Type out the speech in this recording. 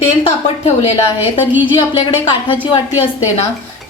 तेल तापत ठेवलेलं आहे. तर ही जी आपल्याकडे काठाची वाटी असते ना,